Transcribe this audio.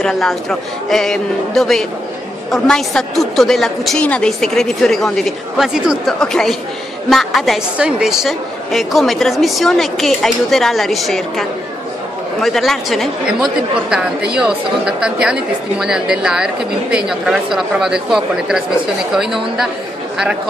Tra l'altro, dove ormai sa tutto della cucina, dei segreti più reconditi, quasi tutto, ok? Ma adesso invece come trasmissione che aiuterà la ricerca. Vuoi parlarcene? È molto importante, io sono da tanti anni testimonial dell'AIRC che mi impegno attraverso la prova del cuoco, le trasmissioni che ho in onda, a raccogliere.